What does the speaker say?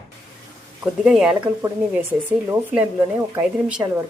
కొద్దిగా యాలకుల పొడిని వేసేసి లో ఫ్లేమ్లోనే ఒక 5 నిమిషాల వరకు.